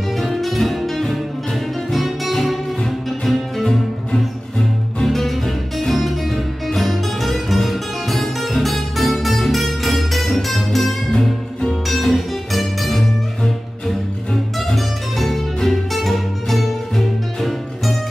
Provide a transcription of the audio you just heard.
(no speech)